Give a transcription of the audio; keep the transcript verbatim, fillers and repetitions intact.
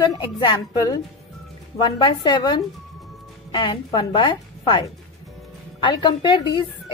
An example, one by seven and one by five. I'll compare these.